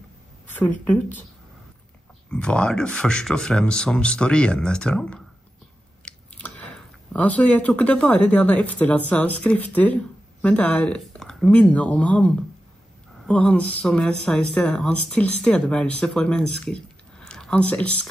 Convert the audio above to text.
Fullt ut. Hva er det først og fremst som står igjen etter ham? Altså, jeg tror ikke det er bare det han har efterlatt seg av skrifter, men det er minnet om ham. Og hans, som jeg sa i sted, hans tilstedeværelse for mennesker. Hans.